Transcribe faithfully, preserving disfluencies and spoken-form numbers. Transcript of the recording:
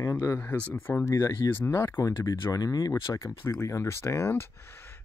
Panda has informed me that he is not going to be joining me, which I completely understand.